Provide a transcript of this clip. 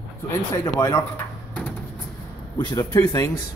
So inside the boiler, we should have two things.